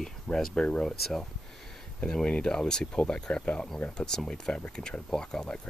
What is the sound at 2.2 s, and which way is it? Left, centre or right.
Speech, left.